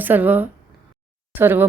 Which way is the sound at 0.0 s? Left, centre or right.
Centre.